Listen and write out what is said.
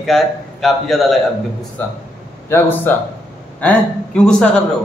है, काफी ज्यादा लगा। अब गुस्सा, क्या गुस्सा है, क्यों गुस्सा कर रहे हो?